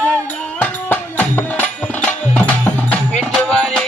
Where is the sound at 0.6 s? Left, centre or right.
Centre.